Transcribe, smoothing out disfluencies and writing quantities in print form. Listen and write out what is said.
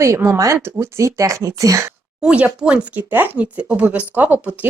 Момент у цій техніці. У японській техніці обов'язково потрібно.